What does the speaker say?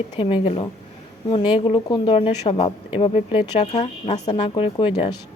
থেমে গেল। মুন, এগুলো কোন ধরনের স্বভাব? এভাবে প্লেট রাখা? নাস্তা না করে কই যাস?